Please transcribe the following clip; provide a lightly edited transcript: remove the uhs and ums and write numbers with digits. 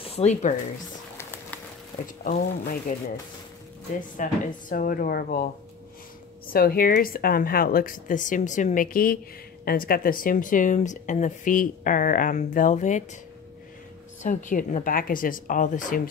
Sleepers, which, oh my goodness, this stuff is so adorable. So here's how it looks with the Tsum Tsum Mickey, and it's got the Tsum Tsums, and the feet are velvet. So cute, and the back is just all the Tsum.